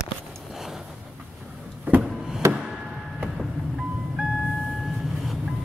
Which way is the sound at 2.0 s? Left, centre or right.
Centre.